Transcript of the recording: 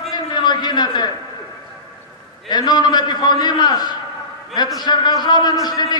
Κίνδυνο γίνεται. Ενώνουμε τη φωνή μας με τους εργαζόμενους στην